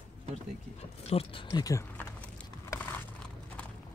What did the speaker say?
4-2. 4-2.